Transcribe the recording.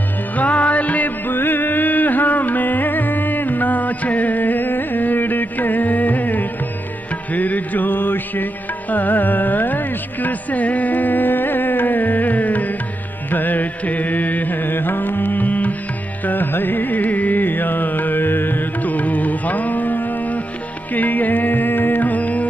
गालिब हमें ना छेड़ के फिर जोश अश्क से बैठे हैं हम तहैया तूफान किए।